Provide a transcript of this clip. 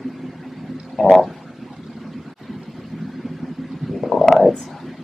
and utilize.